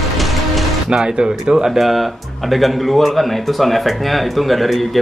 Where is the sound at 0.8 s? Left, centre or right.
Centre.